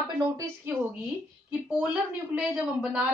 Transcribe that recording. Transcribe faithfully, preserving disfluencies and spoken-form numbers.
पे नोटिस की होगी कि पोलर न्यूक्लियाई जब हम बना।